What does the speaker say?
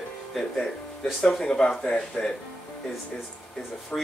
That there's something about that that is a free.